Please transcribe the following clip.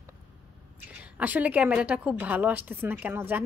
আসলে ক্যামেরাটা খুব ভালো আসতেছে না কেন জানি।